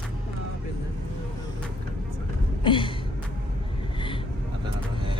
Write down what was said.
അതാണ്. നേരെ.